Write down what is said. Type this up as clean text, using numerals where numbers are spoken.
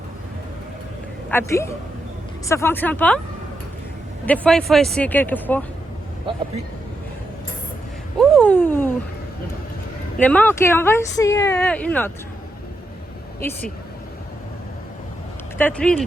Appuie. Ça fonctionne pas? Des fois, il faut essayer quelques fois. Ah, appuie. Ouh. Нема, ok, on va essayer une autre. Ici. Peut-être lui, il